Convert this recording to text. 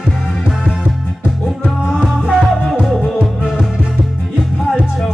오라 오라 이 팔천.